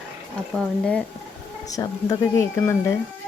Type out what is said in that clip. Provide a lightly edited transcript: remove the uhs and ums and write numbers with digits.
അപ്പോൾ അവന്റെ ശബ്ദമൊക്കെ കേൾക്കുന്നുണ്ട്.